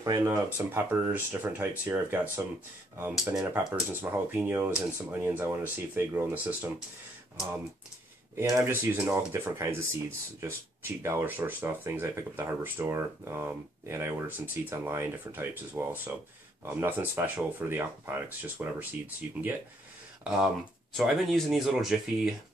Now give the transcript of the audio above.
Planting some peppers, different types here. I've got some banana peppers and some jalapenos and some onions. I wanted to see if they grow in the system. And I'm just using all the different kinds of seeds, just cheap dollar store stuff, things I pick up at the hardware store. And I ordered some seeds online, different types as well. So nothing special for the aquaponics, just whatever seeds you can get. So I've been using these little Jiffy.